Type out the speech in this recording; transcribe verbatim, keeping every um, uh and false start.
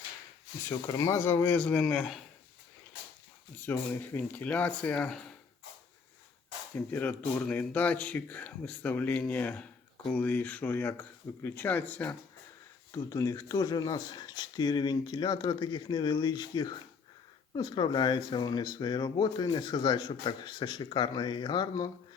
Все, корма завезли ми. Все у них вентиляція, температурний датчик, виставлення, коли і що, як виключаться. Тут у них теж у нас чотири вентилятора таких невеличких. Ну, справляються вони зі своєю роботою. Не сказати, що так все шикарно і гарно.